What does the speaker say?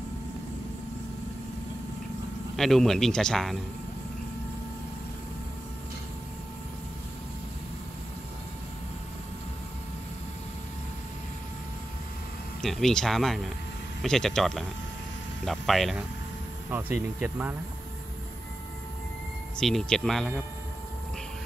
ให้ดูเหมือนวิ่งช้าๆนะ เนี่ยวิ่งช้ามากนะไม่ใช่จะจอดแล้วฮะ ดับไฟแล้วครับ อ๋อ417มาแล้ว417มาแล้วครับ